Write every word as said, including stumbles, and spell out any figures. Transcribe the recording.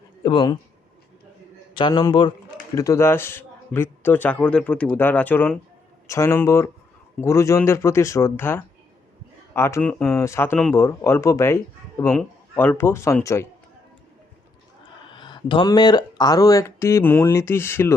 এবং চার নম্বর ক্রীতদাস, ভৃত্য চাকরদের প্রতি উদার আচরণ। ছয় নম্বর গুরুজনদের প্রতি শ্রদ্ধা। আট সাত নম্বর অল্প ব্যয় এবং অল্প সঞ্চয়। ধর্মের আরও একটি মূলনীতি ছিল।